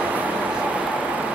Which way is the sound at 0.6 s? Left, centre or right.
Right.